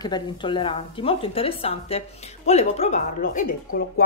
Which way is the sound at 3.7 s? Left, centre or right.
Left.